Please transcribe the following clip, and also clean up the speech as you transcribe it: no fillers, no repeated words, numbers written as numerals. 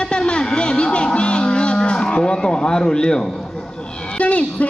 ખેતરમાં જ રે, બીજે ક્યાંય ન જાય. તો તો હારું લ્યો. જ છે.